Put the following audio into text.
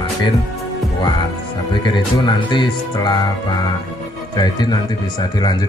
Semakin kuat. Saya pikir itu nanti setelah Pak Jaidin nanti bisa dilanjut.